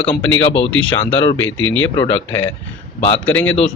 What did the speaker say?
Company का बहुत ही शानदार और बेहतरीन ये प्रोडक्ट है। बात करेंगे दोस्तों।